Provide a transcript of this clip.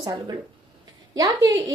ಸಾಲುಗಳು. ಯಾಕೆ?